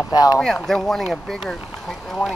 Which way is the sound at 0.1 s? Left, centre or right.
Left.